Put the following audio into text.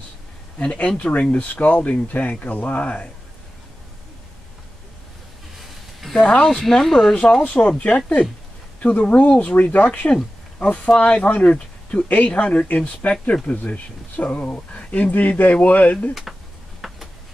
And entering the scalding tank alive. The House members also objected to the rule's reduction of 500 to 800 inspector positions. So, indeed they would.